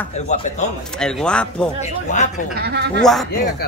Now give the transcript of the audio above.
El guapetón. El guapo. El guapo. Guapo.